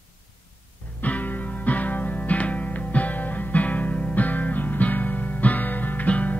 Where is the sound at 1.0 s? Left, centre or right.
Left.